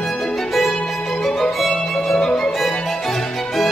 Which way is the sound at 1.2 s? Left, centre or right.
Centre.